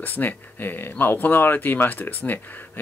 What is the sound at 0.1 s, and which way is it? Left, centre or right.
Speech, left.